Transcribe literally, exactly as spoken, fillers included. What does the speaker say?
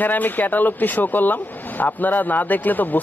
এখানে আমি ক্যাটালগটি শো করলাম, আপনারা না দেখলে তো।